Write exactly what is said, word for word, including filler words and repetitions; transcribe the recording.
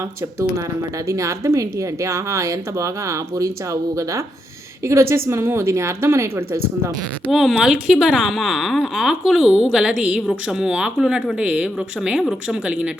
చెప్తూ ఉన్నారనమాట. దీని అర్థం ఏంటి అంటే, ఆహా ఎంత బాగా పూరించావు కదా. ఇక్కడ వచ్చేసి మనము దీని అర్థం అనేటువంటి తెలుసుకుందాం. ఓ మల్ఖిబరామ, ఆకులు గలది వృక్షము, ఆకులు ఉన్నటువంటి వృక్షమే వృక్షం కలిగినటువంటి.